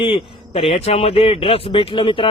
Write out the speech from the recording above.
तर ह्याच्यामध्ये ड्रग्स भेटलं मित्रांनो.